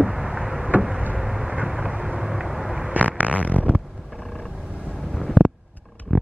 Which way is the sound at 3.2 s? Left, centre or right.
Right.